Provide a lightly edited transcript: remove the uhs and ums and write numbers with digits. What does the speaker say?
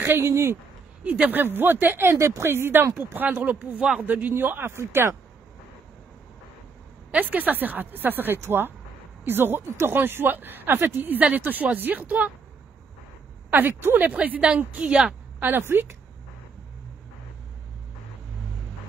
Réunis, ils devraient voter un des présidents pour prendre le pouvoir de l'Union africaine. Est-ce que ça serait toi ? Ils t'auront choisi. En fait, ils allaient te choisir, toi ? Avec tous les présidents qu'il y a en Afrique ?